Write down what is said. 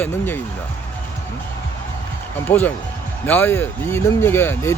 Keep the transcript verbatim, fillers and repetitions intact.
능력입니다. 응? 한번 보자고. 나의 네 능력에 내.